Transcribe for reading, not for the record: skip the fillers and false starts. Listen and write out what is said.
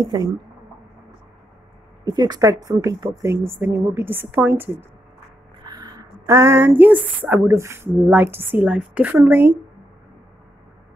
Anything. If you expect from people things, then you will be disappointed. And yes, I would have liked to see life differently.